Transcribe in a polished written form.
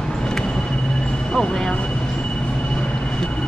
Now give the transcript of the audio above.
Oh well.